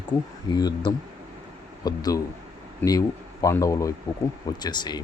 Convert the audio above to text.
నీకు ఈ యుద్ధం వద్దు, నీవు పాండవుల వైపుకు వచ్చేసేయి.